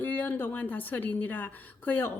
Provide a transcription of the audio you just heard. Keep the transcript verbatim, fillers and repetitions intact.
일 년 동안 다스리니라. 그의.